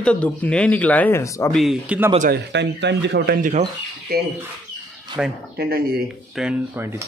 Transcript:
तो धूप नहीं निकला है। अभी कितना बजा है? टाइम दिखाओ, टाइम दिखाओ। 10 टाइम 10:23। 10:23।